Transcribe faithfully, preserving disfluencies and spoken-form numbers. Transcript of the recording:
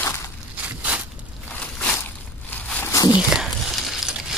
นี่ค่ะ